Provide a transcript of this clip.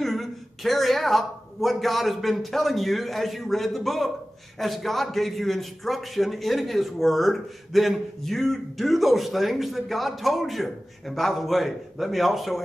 Carry out what God has been telling you as you read the book. As God gave you instruction in His Word, then you do those things that God told you. And by the way, let me also